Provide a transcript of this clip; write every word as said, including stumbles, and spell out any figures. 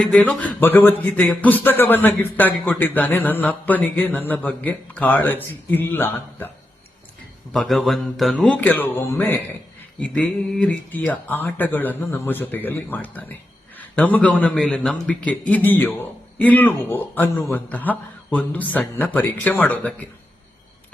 ಮಾಡಿದ್ದೇನು? ಭಗವದ್ಗೀತೆಯ ಪುಸ್ತಕವನ್ನ ಗಿಫ್ಟ್ ಆಗಿ ಕೊಟ್ಟಿದ್ದಾನೆ. ನನ್ನ ಅಪ್ಪನಿಗೆ ನನ್ನ ಬಗ್ಗೆ ಕಾಳಜಿ ಇಲ್ಲ ಅಂತ. ಭಗವಂತನೂ ಕೆಲವೊಮ್ಮೆ ಇದೇ ರೀತಿಯ ಆಟಗಳನ್ನು ನಮ್ಮ ಜೊತೆಯಲ್ಲಿ ಮಾಡ್ತಾನೆ. ನಮಗವನ ಮೇಲೆ ನಂಬಿಕೆ ಇದೆಯೋ ಇಲ್ವೋ ಅನ್ನುವಂತಹ ಒಂದು ಸಣ್ಣ ಪರೀಕ್ಷೆ ಮಾಡೋದಕ್ಕೆ.